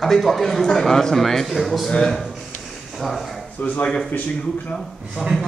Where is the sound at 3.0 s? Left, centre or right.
Centre.